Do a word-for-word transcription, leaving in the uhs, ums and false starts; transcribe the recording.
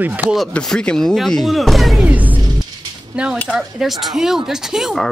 Pull up the freaking movie. Yeah, pull it up. No, it's our. There's two. There's two.